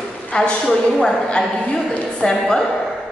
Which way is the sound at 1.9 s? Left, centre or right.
Left.